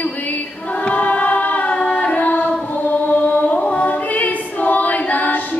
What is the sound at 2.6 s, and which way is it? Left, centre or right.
Choir, left.